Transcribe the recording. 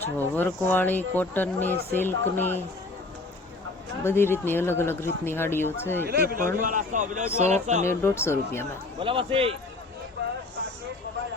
જો વર્કવાળી, કોટનની, સિલ્કની, બધી રીતની અલગ અલગ રીતની સાડીઓ છે, એ પણ 100 અને 150 રૂપિયામાં.